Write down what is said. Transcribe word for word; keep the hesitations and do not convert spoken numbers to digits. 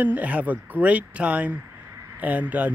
Have a great time, and uh,